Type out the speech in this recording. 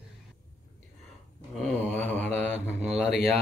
வாடா, நல்லா இருக்கியா?